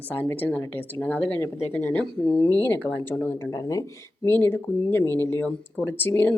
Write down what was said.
സാൻഡ്വിച്ചിന് നല്ല ടേസ്റ്റ് ഉണ്ടായിരുന്നു. അത് കഴിഞ്ഞപ്പോഴത്തേക്ക് ഞാൻ മീനൊക്കെ വാങ്ങിച്ചുകൊണ്ട് വന്നിട്ടുണ്ടായിരുന്നേ. മീൻ ഇത് കുഞ്ഞു മീനില്ലയോ, കുറച്ച് മീൻ.